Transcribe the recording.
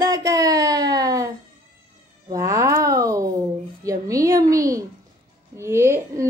का। Wow, yummy yummy. ये।